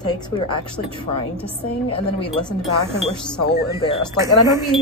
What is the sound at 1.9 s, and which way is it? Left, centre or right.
Speech, centre.